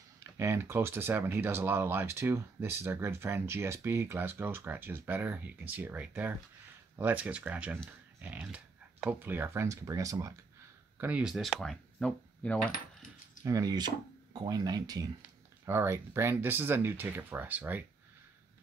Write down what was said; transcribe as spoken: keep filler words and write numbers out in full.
And close to seven. He does a lot of lives too. This is our good friend G S B. Glasgow Scratches Better. You can see it right there. Let's get scratching, and hopefully our friends can bring us some luck. I'm gonna use this coin. Nope. You know what? I'm gonna use coin nineteen. All right, brand. This is a new ticket for us, right?